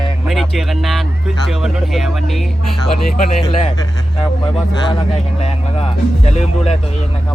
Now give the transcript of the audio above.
ไม่ได้เจอกันนาน เพิ่งเจอวันรถแห่วันนี้ วันนี้วันนี้แรกนะครับขอให้บอสสุขภาพร่างกายแข็งแรงแล้วก็อย่าลืมดูแลตัวเองนะครับ